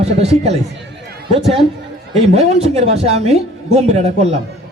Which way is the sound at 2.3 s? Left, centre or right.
Right.